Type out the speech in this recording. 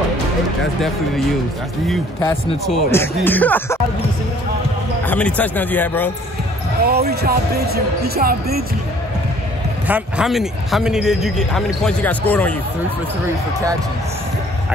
That's definitely the U. That's the U. Passing the torch. That's the U. How many touchdowns you had, bro? Oh, he trying to bench you. He trying to bench you. How many did you get? How many points you got scored on you? 3 for 3 for catching.